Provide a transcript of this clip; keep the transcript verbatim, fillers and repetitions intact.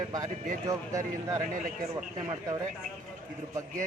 ಭಾರಿ ಬೇಜವಾಬ್ದಾರಿಯಿಂದ ಅರಣ್ಯ ಇಲಾಖೆಯವರು ವರ್ತನೆ ಮಾಡ್ತಾವ್ರೆ. ಇದ್ರ ಬಗ್ಗೆ.